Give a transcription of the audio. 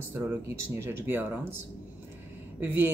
Astrologicznie rzecz biorąc.